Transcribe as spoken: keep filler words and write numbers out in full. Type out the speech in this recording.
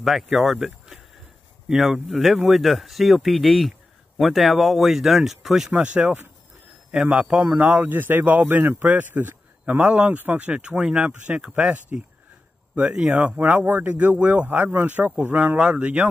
Backyard, but you know, living with the C O P D, one thing I've always done is push myself, and my pulmonologists, they've all been impressed 'cause you know, my lungs function at twenty-nine percent capacity. But you know, when I worked at Goodwill, I'd run circles around a lot of the young